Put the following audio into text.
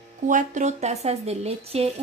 4 tazas de leche.